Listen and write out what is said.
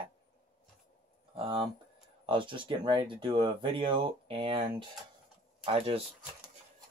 I was just getting ready to do a video and I just